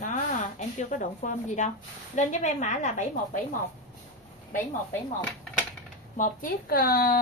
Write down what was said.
Đó, em chưa có độn form gì đâu. Lên giúp em mã là 7171. 7171. Một chiếc.